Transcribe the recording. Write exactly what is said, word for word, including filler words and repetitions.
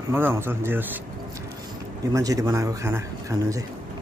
मजा आउँछ जे होस् यो मान्छेले बनाएको खाना खानु चाहिँ।